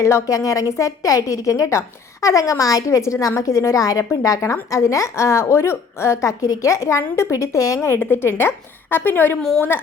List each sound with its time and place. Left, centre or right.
0.0 s a woman's voice: left